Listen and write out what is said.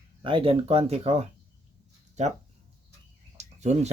หลายเดือนก่อนที่เขาจับ